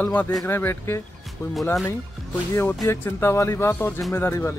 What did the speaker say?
वहाँ देख रहे हैं बैठ के, कोई मिला नहीं। तो ये होती है एक चिंता वाली बात और जिम्मेदारी वाली।